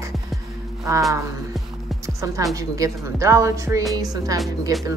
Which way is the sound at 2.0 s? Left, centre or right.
Centre.